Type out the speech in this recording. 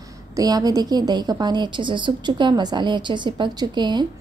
तो यहाँ पे देखिए दही का पानी अच्छे से सूख चुका है, मसाले अच्छे से पक चुके हैं।